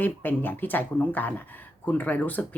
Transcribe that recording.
เป็นอย่างที่ใจคุณต้องการอ่ะ คุณเลยรู้สึกผิด